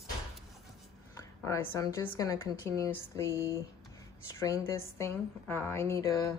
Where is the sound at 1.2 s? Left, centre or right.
Centre.